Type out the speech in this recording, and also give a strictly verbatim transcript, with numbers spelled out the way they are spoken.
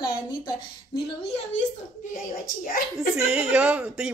La Anita, ni lo había visto, yo ya iba a chillar. Sí, yo.